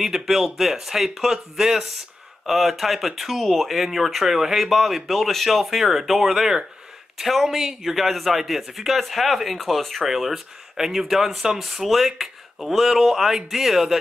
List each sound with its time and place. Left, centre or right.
0.0 s a man's voice: centre